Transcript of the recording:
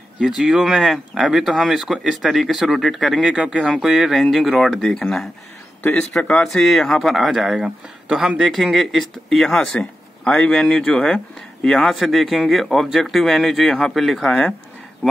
ये जीरो में है अभी, तो हम इसको इस तरीके से रोटेट करेंगे क्योंकि हमको ये रेंजिंग रॉड देखना है। तो इस प्रकार से ये यहाँ पर आ जाएगा। तो हम देखेंगे इस यहाँ से आई वेन्यू जो है, यहाँ से देखेंगे ऑब्जेक्टिव वेन्यू जो यहाँ पे लिखा है।